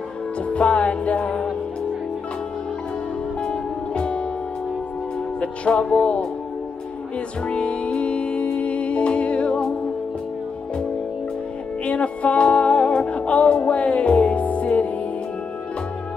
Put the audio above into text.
To find out the trouble is real in a far away city.